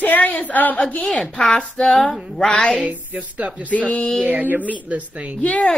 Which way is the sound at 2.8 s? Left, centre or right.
Right.